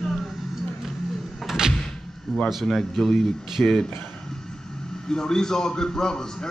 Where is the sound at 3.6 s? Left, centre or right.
Centre.